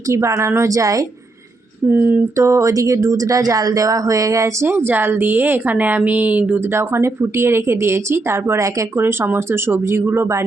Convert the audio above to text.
কি বানানো যায়। তো ওইদিকে দুধটা জাল দেওয়া হয়ে গেছে। জাল দিয়ে এখানে আমি দুধটা ওখানে ফুটিয়ে রেখে দিয়েছি। তারপর এক এক করে সমস্ত সবজিগুলো বানিয়ে।